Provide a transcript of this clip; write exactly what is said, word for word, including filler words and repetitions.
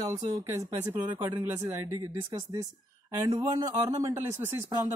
Also Passiflora quadrangularis, I discussed this. And one ornamental species from the